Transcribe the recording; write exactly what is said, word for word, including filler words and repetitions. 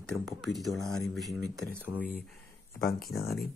Mettere un po' più titolari invece di mettere solo i, i panchinari.